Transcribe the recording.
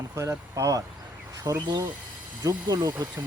খয়রাত পাওয়ার সর্বযোগ্য লোক হচ্ছে।